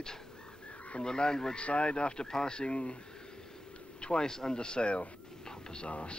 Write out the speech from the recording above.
From the landward side after passing twice under sail. Papa's arse.